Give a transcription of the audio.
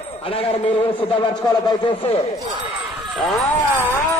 అన్నగారు మీరు కూడా సిద్ధపరచుకోవాలి దయచేసి.